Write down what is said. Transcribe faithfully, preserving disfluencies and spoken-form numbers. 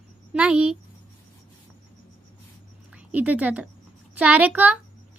नाही. इथं जात चार एक.